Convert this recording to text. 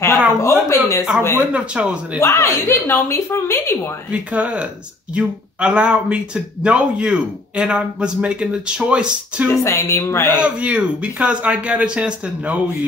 But I wouldn't have chosen anybody. Why? You didn't know me from anyone. Because you allowed me to know you, and I was making the choice to love you because I got a chance to know you.